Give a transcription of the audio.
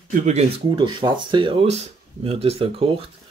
Übrigens guter Schwarztee aus. Wer das da kocht.